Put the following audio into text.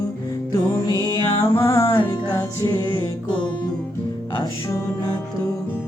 তুমি আমার কাছে কভু আসো না তো।